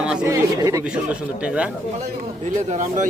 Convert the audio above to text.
মাছগুলি কিন্তু খুবই সুন্দর সুন্দর ট্যাংরা।